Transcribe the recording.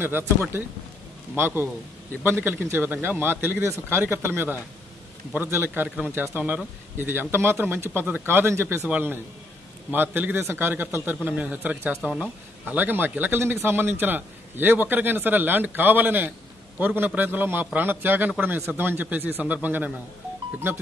రెచ్చగొట్టి మాకు ఇబ్బంది కలిగించే విధంగా మా తెలుగుదేశం కార్యకర్తల మీద బురదజల్ల కార్యక్రమం చేస్తూ ఉన్నారు. ఇది ఎంత మాత్రం మంచి పద్ధతి కాదని చెప్పేసి వాళ్ళని మా తెలుగుదేశం కార్యకర్తల తరపున మేము హెచ్చరిక చేస్తూ ఉన్నాం. అలాగే మా గిలకలదిండికి సంబంధించిన ఏ ఒక్కరికైనా సరే ల్యాండ్ కావాలనే కోరుకునే ప్రయత్నంలో మా ప్రాణత్యాగాన్ని కూడా మేము సిద్ధమని చెప్పేసి ఈ సందర్భంగానే మేము విజ్ఞప్తి.